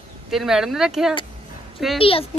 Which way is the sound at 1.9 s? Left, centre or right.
Centre.